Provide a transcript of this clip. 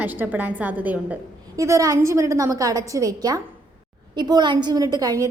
നഷ്ടപ്പെടാൻ സാധ്യതയുണ്ട്. ഇതൊരു 5 മിനിറ്റ് നമുക്ക് അടച്ചു വെക്കാം. ഇപ്പോൾ 5 മിനിറ്റ് കഴിഞ്ഞിട്ടുണ്ട്.